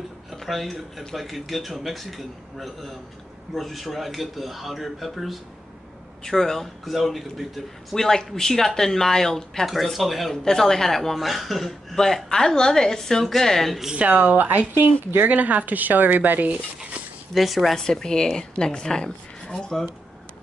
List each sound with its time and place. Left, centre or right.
0.3 s speech: centre
6.2 s speech: centre
7.9 s speech: centre
9.9 s speech: centre
10.3 s speech: centre
12.3 s speech: centre
13.9 s speech: right
15.2 s speech: right
17.3 s speech: centre
17.7 s speech: centre